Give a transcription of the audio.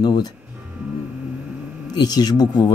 Но вот эти же буквы.